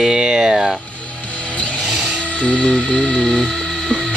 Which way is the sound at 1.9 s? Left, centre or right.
Centre.